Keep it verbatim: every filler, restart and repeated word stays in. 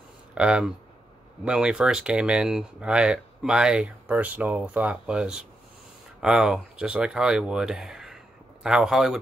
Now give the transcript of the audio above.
Um, when we first came in, I my personal thought was, oh, just like Hollywood, how Hollywood.